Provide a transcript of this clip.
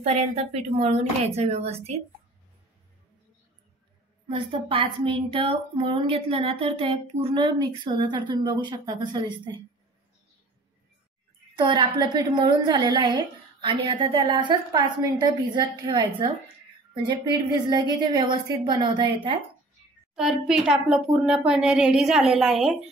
पर्यंत पीठ मळून घ्यायचं व्यवस्थित. मस्त 5 मिनिटं मळून घेतलं ना तर ते पूर्ण मिक्स होतं. तर तुम्ही बघू शकता कसं दिसतंय. तर आपलं पीठ मळून झालेलं आहे आणि आता त्याला असंच 5 मिनिटं भिजत ठेवायचं, म्हणजे पीठ भिजलं की ते व्यवस्थित बनवता येतात. तर पीठ आपलं पूर्णपणे रेडी झालेलं आहे.